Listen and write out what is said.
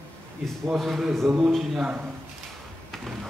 І способи залучення.